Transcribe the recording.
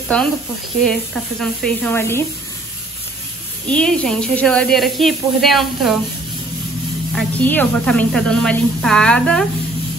Porque tá fazendo feijão ali. E, gente, a geladeira aqui por dentro, ó. Aqui eu vou também tá dando uma limpada.